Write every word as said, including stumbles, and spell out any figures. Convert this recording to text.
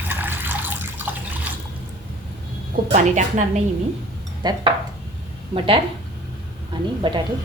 खूप पाणी टाकणार नाही मी त्यात, मटार आणि बटाटे.